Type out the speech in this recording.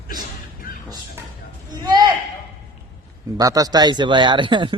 বাতাসটা আইছে ভাই, আর।